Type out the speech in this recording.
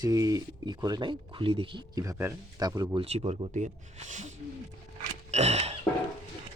ই করে নাই, খুলি দেখি কী ব্যাপার, তারপরে বলছি পরবর্তী।